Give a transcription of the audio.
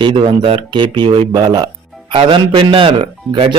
செய்து வந்தார் KPY Bala. அதன் பின்னர் கஜ.